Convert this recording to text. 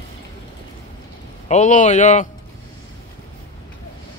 Hold on, y'all.